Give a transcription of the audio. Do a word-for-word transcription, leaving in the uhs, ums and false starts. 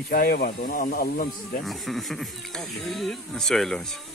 Hikaye vardı, onu anla- alalım sizden. Söyleyeyim. Söyle hocam.